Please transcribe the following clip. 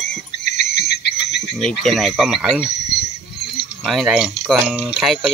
Như trên này có mỡ nè. Mỡ ở đây con thấy có.